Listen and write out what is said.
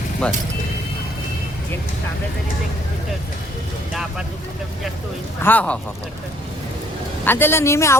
बर. एक तांब्याचं आणि एक पितळचं 10-5 रुपये कमी जास्त होईल. हा हा हा आणि त्याला नेहमी.